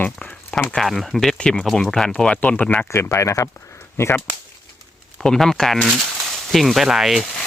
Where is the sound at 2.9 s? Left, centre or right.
Left.